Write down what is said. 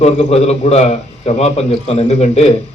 వర్గ ప్రజలకు కూడా క్షమాపణ చెప్తాను. ఎందుకంటే